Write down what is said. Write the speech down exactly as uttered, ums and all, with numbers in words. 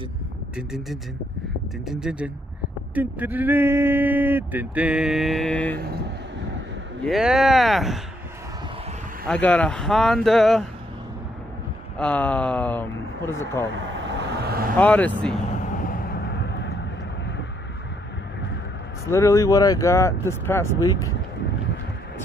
Dun, dun, dun, dun, dun, dun, dun, dun, dun, dun, dun, dun, dun. Yeah, I got a Honda, um, what is it called? Odyssey. It's literally what I got this past week. It's